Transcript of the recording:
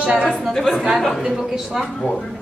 Ще раз натискаємо, ти поки йшла. Вот.